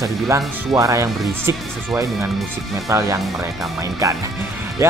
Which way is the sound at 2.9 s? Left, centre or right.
Centre.